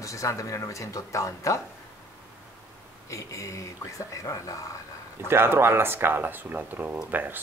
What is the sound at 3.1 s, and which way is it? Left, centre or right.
Speech, left.